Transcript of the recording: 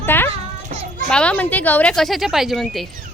आता बाबा म्हणते गौऱ्या कशाच्या पाहिजे म्हणते.